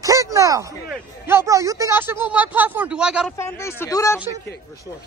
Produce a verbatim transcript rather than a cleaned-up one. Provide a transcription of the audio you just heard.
Kick now. Yo, bro, you think I should move my platform? Do I got a fan base to do that shit? Kick for sure.